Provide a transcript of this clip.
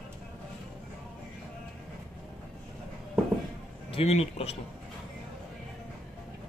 2 минуты прошло.